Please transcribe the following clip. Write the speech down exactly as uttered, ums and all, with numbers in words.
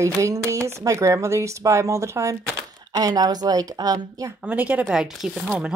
Craving these. My grandmother used to buy them all the time. And I was like, um, yeah, I'm gonna get a bag to keep it home. And